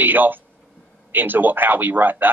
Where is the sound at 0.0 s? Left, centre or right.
Right.